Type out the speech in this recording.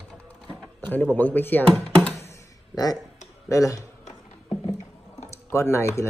Đấy, nó bằng bánh xe này. Đấy, đây là con này thì là.